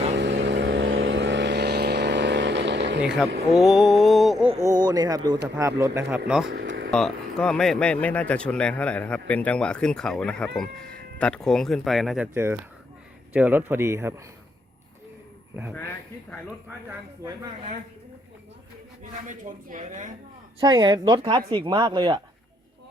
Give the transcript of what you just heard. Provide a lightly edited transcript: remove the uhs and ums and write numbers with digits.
นี่ครับ โอ้โอ้โอ้นี่ครับ ดูสภาพรถนะครับเนาะก็ไม่น่าจะชนแรงเท่าไหร่นะครับ เป็นจังหวะขึ้นเขานะครับ ผมตัดโค้งขึ้นไปน่าจะเจอรถพอดีครับนะครับ แต่คลิปถ่ายรถพระอาจารย์สวยมากนะ นี่ถ้าไม่ชนสวยนะ ใช่ไง รถคลาสสิกมากเลยอ่ะ